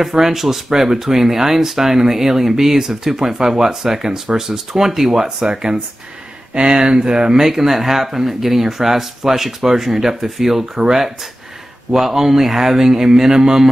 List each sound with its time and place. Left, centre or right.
0.1 s speech: centre
7.4 s speech: centre
11.9 s speech: centre